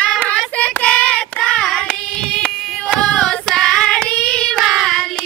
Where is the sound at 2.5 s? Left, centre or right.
Centre.